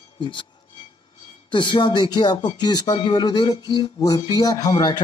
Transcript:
Q square. तो इसमें आप देखिए आपको क्यू स्क्वायर की वैल्यू दे रखी है, वो है पी आर। हम राइट।